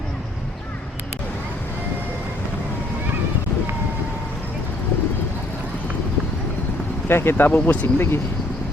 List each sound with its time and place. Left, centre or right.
7.1 s speech: left
7.6 s speech: left
7.9 s speech: left